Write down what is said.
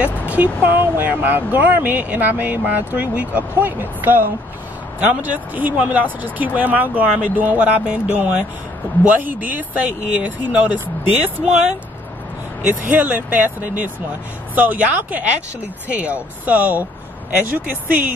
Just keep on wearing my garment, and I made my 3-week appointment. So he want me to also just keep wearing my garment, doing what I've been doing. What he did say is he noticed this one is healing faster than this one. So y'all can actually tell. So as you can see,